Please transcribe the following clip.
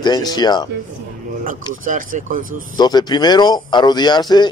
Tensia. Acusarse con sus... Entonces, primero, arrodillarse.